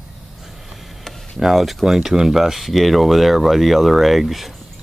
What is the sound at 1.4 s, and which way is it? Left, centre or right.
Speech, centre.